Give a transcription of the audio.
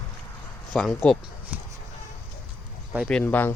ฝังกบ ไปเป็นบาง